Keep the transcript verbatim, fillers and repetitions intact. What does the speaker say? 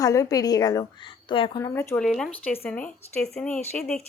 ভালোই পেরিয়ে গেল। তো এখন আমরা চলে এলাম স্টেশনে। স্টেশনে এসেই দেখছি।